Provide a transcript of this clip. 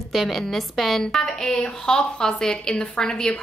Them in this bin. I have a hall closet in the front of the apartment.